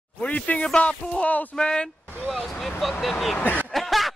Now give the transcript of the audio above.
What do you think about Pujols, man? Pujols, man, fuck that nigga.